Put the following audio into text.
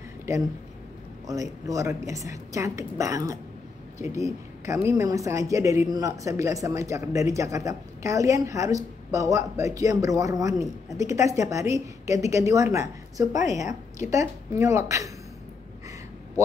Dan oleh luar biasa cantik banget. Jadi kami memang sengaja dari saya bilang sama Jakarta, dari Jakarta, kalian harus bawa baju yang berwarna-warni. Nanti kita setiap hari ganti-ganti warna supaya kita nyolok.